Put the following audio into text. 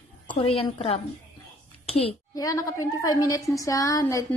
Korean crab cake. Yan, naka 25 minutes na siya. Melt.